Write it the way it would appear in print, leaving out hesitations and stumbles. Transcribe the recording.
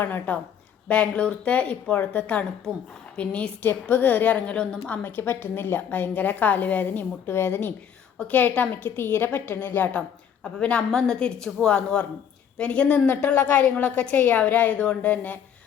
കേട്ടോ. ബാംഗ്ലൂരത്തെ ഇപ്പോഴത്തെ തണുപ്പും പിന്നെ ഈ സ്റ്റെപ്പ് കയറി ഇറങ്ങലൊന്നും അമ്മയ്ക്ക് പറ്റുന്നില്ല. ഭയങ്കര കാലുവേദനയും മുട്ടുവേദനയും ഒക്കെ ആയിട്ട് അമ്മയ്ക്ക് തീരെ പറ്റണില്ല കേട്ടോ. അപ്പോൾ പിന്നെ അമ്മ ഇന്ന് തിരിച്ചു പോകാമെന്ന് പറഞ്ഞു. അപ്പോൾ എനിക്ക് നിന്നിട്ടുള്ള കാര്യങ്ങളൊക്കെ ചെയ്യാവരായതുകൊണ്ട് തന്നെ.